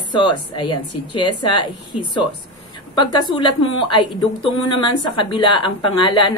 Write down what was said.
Jesus. Ayan, si Jessa Jesus. Pagkasulat mo ay idugtong mo naman sa kabila ang pangalan.